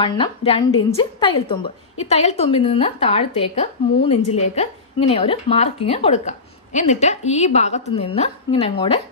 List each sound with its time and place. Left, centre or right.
0.0 s a woman's voice: centre